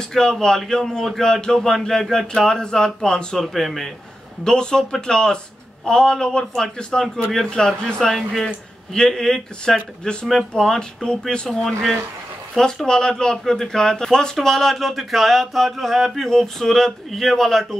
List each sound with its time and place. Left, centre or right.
0.1 s speech: centre
7.5 s speech: centre
8.9 s speech: centre